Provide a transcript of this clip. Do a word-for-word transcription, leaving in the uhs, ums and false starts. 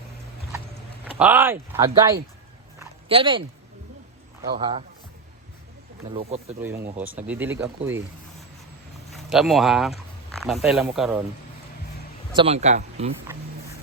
Ay! Agay! Kelvin! Ikaw ha? Nalukot tuloy yung host. Nagdidilig ako eh. Kamo ha? Bantay lang mo karon. Sa man ka? Hmm?